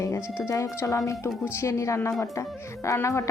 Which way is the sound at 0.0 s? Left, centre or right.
Left.